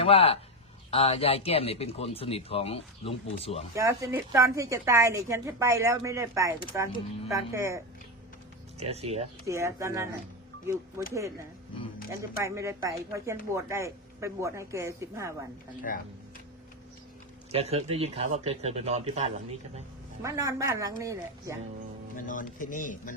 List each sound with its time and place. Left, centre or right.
0.0 s speech: centre
3.8 s a woman's voice: centre
8.8 s a woman's voice: centre
12.4 s a woman's voice: centre
15.9 s speech: left
17.5 s a woman's voice: centre
22.1 s speech: left